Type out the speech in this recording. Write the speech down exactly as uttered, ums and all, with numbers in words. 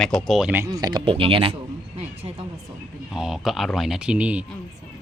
ม่โกโก้ใช่ไหม อืม ใส่กระปุกอย่างเงี้ยนะ ต้องผสมไม่ใช่ต้องผสมเป็น อ๋อ ก็อร่อยนะที่นี่ ต้องผสม